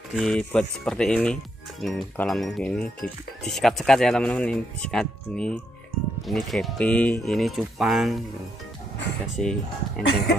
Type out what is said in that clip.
Dibuat seperti ini. Kolam ini disekat-sekat ya teman-teman, ini disekat, ini gepi, ini cupang, dikasih enceng.